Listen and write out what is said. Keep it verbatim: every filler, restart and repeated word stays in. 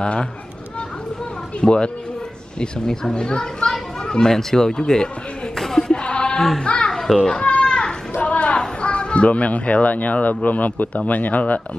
Buat iseng-iseng aja. Lumayan silau juga ya. Tuh. Belum yang hela nyala, belum lampu utama nyala.